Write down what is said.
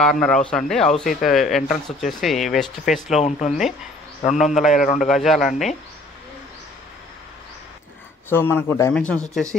Corner house అండి. House అయితే entrance వచ్చేసి వెస్ట్ ఫేస్లో ఉంటుంది. 222 గజాలండి. సో మనకు డైమెన్షన్స్ వచ్చేసి.